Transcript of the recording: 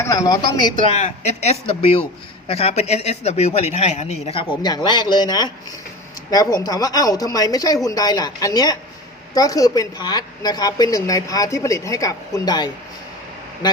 หลังล้อต้องมีตรา SSW นะครับเป็น SSW ผลิตให้อันนี้นะครับผมอย่างแรกเลยนะ นะครับผมถามว่าเอ้าทำไมไม่ใช่ฮุนไดล่ะ อันเนี้ย ก็คือเป็น part นะครับเป็นหนึ่งใน part ที่ผลิตให้กับฮุนได นะ